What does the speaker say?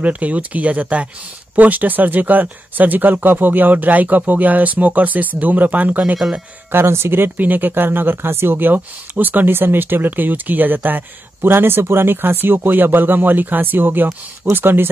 का यूज किया जाता है। Post surgical कफ हो गया हो, ड्राई कफ हो गया हो, स्मोकर से धूम्रपान करने के कारण, सिगरेट पीने के कारण अगर खांसी हो गया हो, उस कंडीशन में इस टेबलेट का यूज किया जाता है। पुराने से पुरानी खांसियों को या बलगम वाली खांसी हो गया हो, उस कंडीशन।